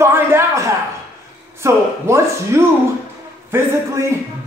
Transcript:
Find out how. So once you physically